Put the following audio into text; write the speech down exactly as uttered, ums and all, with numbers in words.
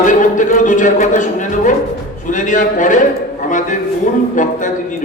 তাদের মুখ থেকেও দু চার কথা শুনে নেব। শুনে নেওয়ার পরে আমাদের মূল বক্তা যিনি।